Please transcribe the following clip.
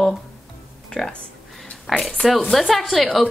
Dress. All right, so let's actually open.